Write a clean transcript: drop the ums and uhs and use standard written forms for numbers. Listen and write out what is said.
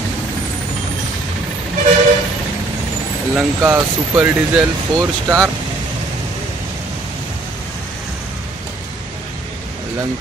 Lanka super diesel 4 star. Lanka.